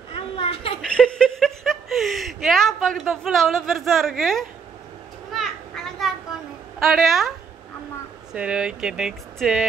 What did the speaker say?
ஆமா. ஏன் அப்பாவுக்கு தொப்புள் அவ்வளோ பெருசா இருக்கு? சும்மா அழகா இருக்கும்னு. அப்படியா? ஆமா. சரி, ஓகே, நெக்ஸ்ட்.